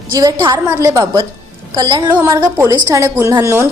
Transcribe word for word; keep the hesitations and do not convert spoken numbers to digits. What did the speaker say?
जीवे ठार मारलेबाबत कल्याण लोहमार्ग पोलीस ठाणे गुन्हा नोंद.